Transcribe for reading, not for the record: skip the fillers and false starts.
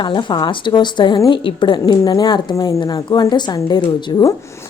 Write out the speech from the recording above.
చాలా ఫాస్ట్గా వస్తాయని ఇప్పుడు నిన్ననే అర్థమైంది నాకు, అంటే సండే రోజు.